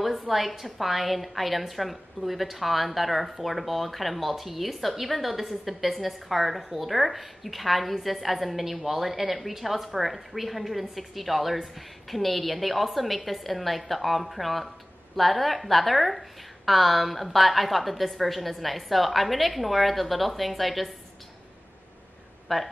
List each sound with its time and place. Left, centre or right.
0.2 s a woman's voice: centre
22.5 s a woman's voice: centre